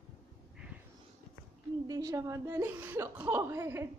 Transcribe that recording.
Hindi siya madaling lokohin.